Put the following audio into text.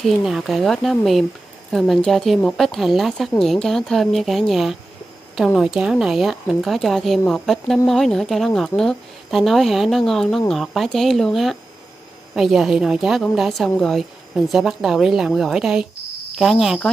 Khi nào cà rốt nó mềm rồi mình cho thêm một ít hành lá sắc nhuyễn cho nó thơm nha cả nhà. Trong nồi cháo này á, mình có cho thêm một ít nấm mối nữa cho nó ngọt nước. Ta nói hả, nó ngon, nó ngọt bá cháy luôn á. Bây giờ thì nồi cháo cũng đã xong rồi, mình sẽ bắt đầu đi làm gỏi đây. Cả nhà có.